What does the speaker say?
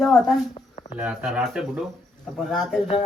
જાઓ હતા ને. એટલે અત્યારે રાતે બુડો. તો પણ રાતે જ.